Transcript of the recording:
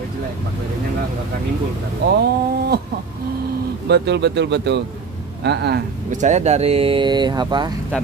Jelek, bakterinya nggak akan nimbul. Oh, betul betul betul. Saya dari apa?